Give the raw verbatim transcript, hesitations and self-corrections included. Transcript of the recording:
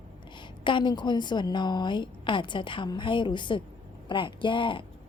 การเป็นคนส่วนน้อยอาจจะทำให้รู้สึกแปลกแยก